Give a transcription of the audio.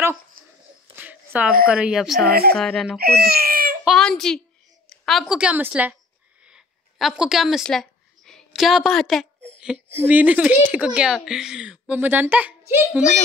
साफ करो ये, अब साफ कर ना खुद। हाँ जी, आपको क्या मसला है? आपको क्या मसला है? क्या बात है? मेरे बेटे को क्या मम्मा जानता है? मम्मा ने।